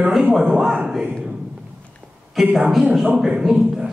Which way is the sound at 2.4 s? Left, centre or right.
Centre.